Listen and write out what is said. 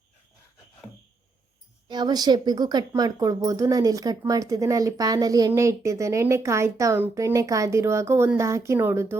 ಯಾವ ಶೇಪಿಗೂ ಕಟ್ ಮಾಡ್ಕೊಳ್ಬೋದು. ನಾನು ಇಲ್ಲಿ ಕಟ್ ಮಾಡ್ತಿದ್ದೇನೆ. ಅಲ್ಲಿ ಪ್ಯಾನಲ್ಲಿ ಎಣ್ಣೆ ಇಟ್ಟಿದ್ದೇನೆ. ಎಣ್ಣೆ ಕಾಯ್ತಾ ಉಂಟು. ಎಣ್ಣೆ ಕಾದಿರುವಾಗ ಒಂದು ಹಾಕಿ ನೋಡೋದು.